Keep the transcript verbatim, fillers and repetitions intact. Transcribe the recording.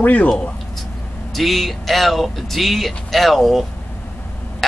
Real. D L D L.